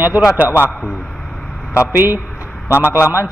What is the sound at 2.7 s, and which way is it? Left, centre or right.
Speech, left.